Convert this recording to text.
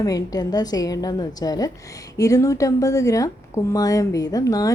വേണ്ടിയിട്ട് എന്താ ചെയ്യേണ്ടതെന്ന് വെച്ചാൽ 250 ഗ്രാം കുമ്മായം വീതം 4